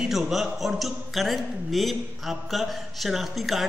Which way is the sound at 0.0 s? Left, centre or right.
Centre.